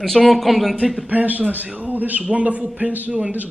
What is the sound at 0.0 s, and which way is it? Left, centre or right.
Speech, centre.